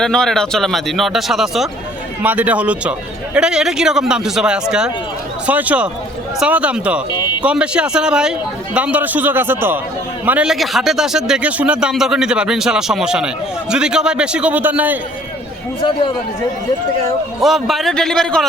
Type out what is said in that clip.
নর, এটা হচ্ছে মাদি। নরটা সাদা চক, মাদিটা হলুদ চক। এটা এটা কিরকম দাম থুইছো ভাই আজকে? 600 চাওয়া দাম তো, কম বেশি আছে না ভাই? দাম দরের সুযোগ আছে তো? মানে এলে কি হাটে তাসে দেখে শুনে দাম দর করে নিতে পারবে ইনশাল্লাহ, সমস্যা নেই। যদি কেউ ভাই বেশি কবুতর নেয়, ও বাইরে ডেলিভারি করা।